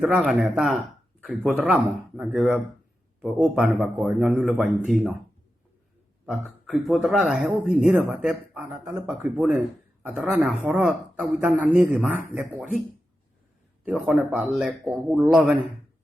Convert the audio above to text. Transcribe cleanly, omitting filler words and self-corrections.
သရၣ်ဂၤန့ၣ် တၢ်ခရံာ်ဖိသရၣ်မး နာ်က့ဝဲ ပအိၣ်ပာ်န့ၣ် ပှၤကိးညီနုၢ်လၢပှၤယူၤထံနီၤ. ပှၤခရံာ်ဖိသရၣ်ဂၤဟဲအိၣ်ဖဲန့ၣ်ဒီး ပှၤတဲအါတၢ်လၢပှၤခရံာ်ဖိန့ၣ် အသရၣ်န့ၣ် ဟီထီၣ်တၢ်ဝံတၢ်နါန့ၢ်ဂ့ၤမး လဲၤကိးထံၣ် တ့ၢ်ဃီန့ၣ် ပှၤလဲၤကိးကူလီၤဖဲန့ၣ်.